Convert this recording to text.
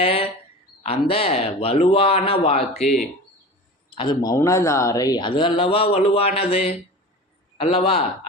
அந்த வலுவான வாக்கு, அது மௌனதாரை, அது அல்லவா வலுவானது அல்லவா?